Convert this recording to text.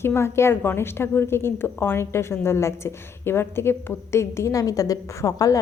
মাকে আর গণেশ ঠাকুরকে কিন্তু অনেকটা সুন্দর লাগছে। এবার থেকে প্রত্যেক দিন আমি তাদের সকাল।